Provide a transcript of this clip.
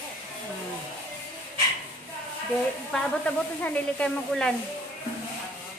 Di, paabot-abot sa dili kay magulan.